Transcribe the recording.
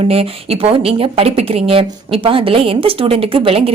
இப்போ நீங்க படிப்பிக்கிறீங்க, இப்போ அதுல எந்த ஸ்டூடெண்ட்டுக்கு விளங்கி.